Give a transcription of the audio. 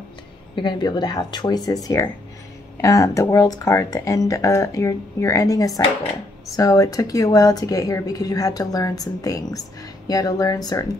You're going to be able to have choices here. The World card, the end, you're ending a cycle. So it took you a while to get here because you had to learn some things. You had to learn certain